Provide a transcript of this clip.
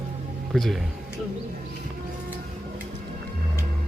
그지?